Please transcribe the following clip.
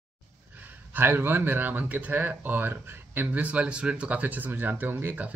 Hi everyone, मेरा नाम अंकित है और एमबीबीएस वाले स्टूडेंट तो काफ़ी अच्छे से मुझे जानते होंगे, काफ़ी।